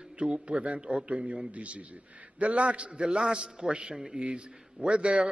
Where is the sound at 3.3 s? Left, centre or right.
Right.